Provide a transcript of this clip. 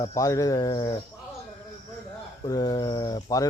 பாறையில் ஒரு பாறையில்.